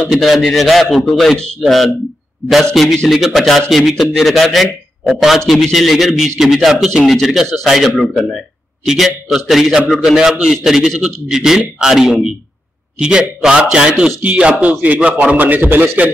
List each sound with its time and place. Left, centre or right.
0.1 s a man's voice: centre; by 16.1 s right